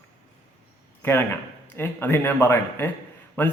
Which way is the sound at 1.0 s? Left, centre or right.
Left.